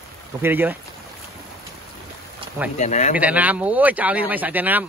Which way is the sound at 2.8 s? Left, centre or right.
Left.